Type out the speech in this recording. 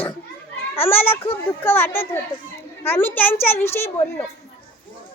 आम्हाला खूप दुःख वाटत होतं. आम्ही त्यांच्याविषयी बोललो.